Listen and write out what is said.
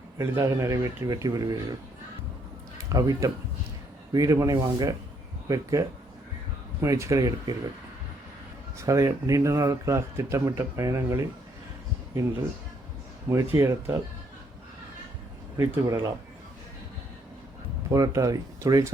எளிதாக நிறைவேற்றி வெற்றி பெறுவீர்கள். அவிட்டம், வீடு மனை வாங்க விற்க முயற்சிகளை எடுப்பீர்கள். சதயம், நீண்ட நாட்களாக திட்டமிட்ட பயணங்களில் இன்று முயற்சி எடுத்தால் முடித்து விடலாம். புரட்டாதி, தொழில்.